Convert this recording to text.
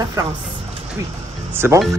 La France. Oui. C'est bon?